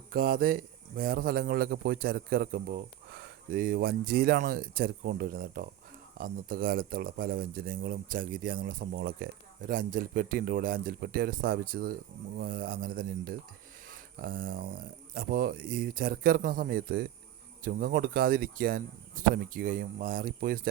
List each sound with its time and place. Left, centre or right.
0.1 s speech: right
13.8 s a sound: right
15.1 s speech: right